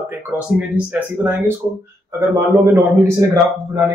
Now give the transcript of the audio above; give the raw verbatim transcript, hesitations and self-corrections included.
हैं। Crossing edges ऐसे ही बनाएंगे इसको। अगर मान लो हमें नॉर्मल किसी ने ग्राफ बनाने।